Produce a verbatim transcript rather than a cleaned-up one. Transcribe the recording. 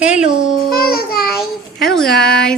Hello. Hello guys. Hello guys.